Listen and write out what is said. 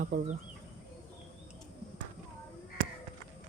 করব।